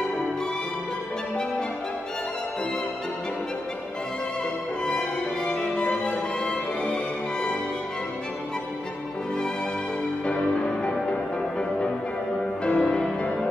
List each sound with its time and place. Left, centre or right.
4.8 s music: centre
10.2 s music: centre
12.6 s music: centre